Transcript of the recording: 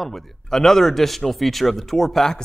With you. Another additional feature of the TourPak is